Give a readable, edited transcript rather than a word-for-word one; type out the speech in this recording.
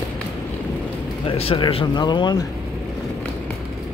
Like I said, there's another one.